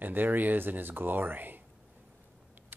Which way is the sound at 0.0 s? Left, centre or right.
Right.